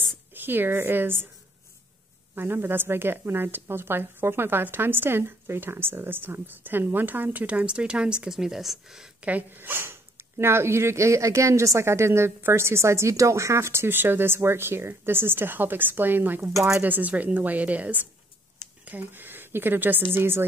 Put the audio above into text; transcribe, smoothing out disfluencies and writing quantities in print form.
Here is my number. That's what I get when I multiply 4.5 times 10 three times. So that's times 10 one time, two times, three times gives me this. Okay. Now, you again, just like I did in the first two slides, you don't have to show this work here. This is to help explain like why this is written the way it is. Okay. You could have just as easily